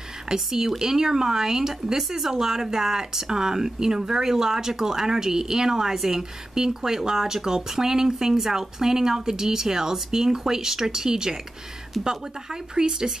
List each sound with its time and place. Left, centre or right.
0.3 s speech: centre
12.7 s speech: right